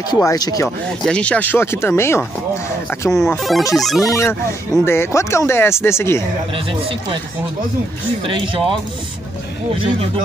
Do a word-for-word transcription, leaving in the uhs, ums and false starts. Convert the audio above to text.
White aqui, ó. E a gente achou aqui também, ó. Aqui uma fontezinha, um D S. Quanto que é um D S desse aqui? trezentos e cinquenta, com três jogos e o joguinho do